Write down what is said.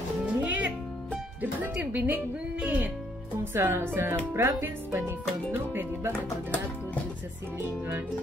Nit. Daghan kay binignit. Kung sa province pa ni fam, no, kay di ba hatod-hatod jud sa silingan.